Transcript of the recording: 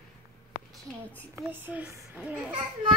Okay, so this is